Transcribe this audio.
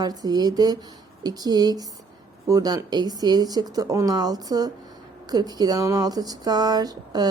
Artı 7, 2x buradan eksi 7 çıktı, 16, 42'den 16 çıkar.